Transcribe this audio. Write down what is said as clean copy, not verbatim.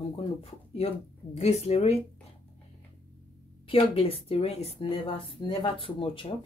I'm going to put your glycerin. Pure glycerin is never, never too much.